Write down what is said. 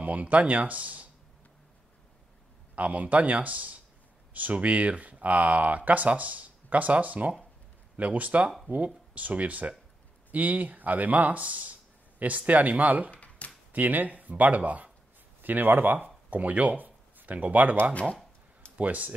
Montañas, subir a casas, casas, ¿no? Le gusta subirse. Y además, este animal tiene barba, como yo, tengo barba, ¿no? Pues.